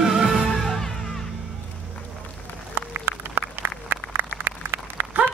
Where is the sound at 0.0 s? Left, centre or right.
Centre.